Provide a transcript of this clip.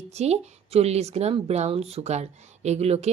দিচ্ছি 40 gram brown sugar. এগুলোকে।